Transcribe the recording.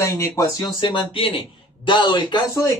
La inecuación se mantiene. Dado el caso de